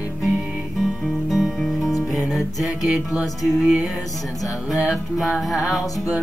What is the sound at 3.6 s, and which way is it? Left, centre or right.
Music, centre.